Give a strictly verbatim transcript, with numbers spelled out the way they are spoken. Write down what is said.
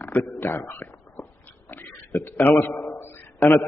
Betuigen. Het elf en het.